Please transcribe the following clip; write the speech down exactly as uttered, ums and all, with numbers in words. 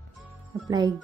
Apply.